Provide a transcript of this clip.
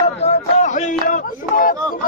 تحية.